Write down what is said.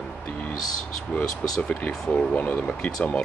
These were specifically for one of the Makita models.